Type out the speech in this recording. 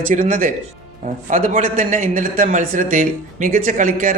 കളിച്ചിരുന്നത്. അതുപോലെ തന്നെ ഇന്നലത്തെ മത്സരത്തിൽ മികച്ച കളിക്കാരൻ.